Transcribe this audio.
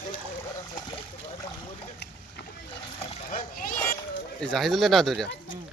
এই জাহিদুলে না ধরিয়া।